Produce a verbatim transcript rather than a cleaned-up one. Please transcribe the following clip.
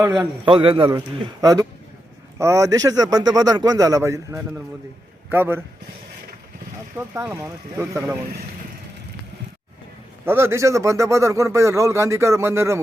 राहुल गांधी. राहुल गांधी झाला पाहिजे. अ, दु- अ, देशाचा पंतप्रधान कोण झाला पाहिजे? नरेंद्र मोदी. का बरं? तो चांगला माणूस आहे. तोच चांगला माणूस. दादा, देशाचा पंतप्रधान कोण पाहिजे, राहुल गांधी का नरेंद्र मोदी?